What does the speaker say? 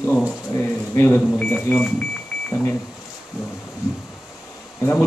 Medio de comunicación también. Me da mucho